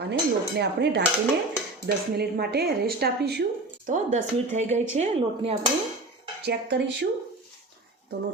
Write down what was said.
અને લોટને આપણે ઢાંકીને 10 મિનિટ માટે રેસ્ટ આપીશું. તો 10 મિનિટ થઈ ગઈ છે, લોટને આપણે ચેક કરીશું. તો લોટ